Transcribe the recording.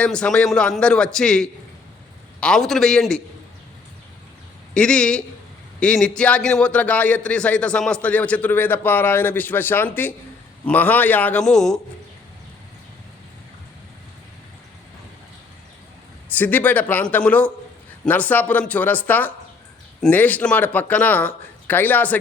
సమయంలో అందరూ వచ్చి ఆవుతులు వేయండి. ఇది ఈ నిత్యాగ్నిహోత్ర గాయత్రి సహిత సమస్త దేవ చతుర్వేద పారాయణ విశ్వశాంతి మహాయాగము సిద్దిపేట ప్రాంతములో నర్సాపురం చౌరస్తా నేషనల్ మాడ పక్కన కైలాస.